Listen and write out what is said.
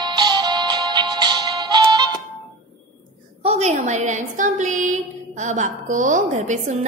हो गई हमारी राइम्स कंप्लीट। अब आपको घर पे सुनना।